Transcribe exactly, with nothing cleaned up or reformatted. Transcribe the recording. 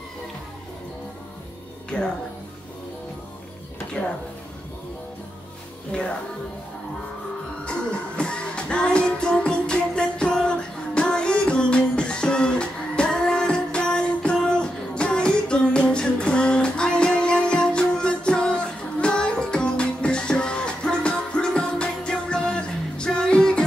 Get up. Get up. Get up. 나이 또 못 좀 나 이거 in the show. 달라라 또 야 이거 멈춰. 아야야야 춤만 춰. 나 이거 in the show. Put 'em up, put 'em up, make them run. 자 이게.